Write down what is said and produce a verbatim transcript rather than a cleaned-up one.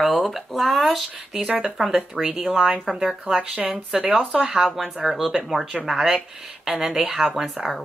Lash. These are the from the three D line from their collection. So they also have ones that are a little bit more dramatic, and then they have ones that are